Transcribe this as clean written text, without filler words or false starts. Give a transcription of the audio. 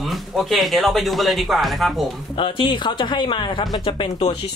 โอเค เดี๋ยวเราไปดูกันเลยดีกว่านะครับผมที่เขาจะให้มานะครับมันจะเป็นตัวชิ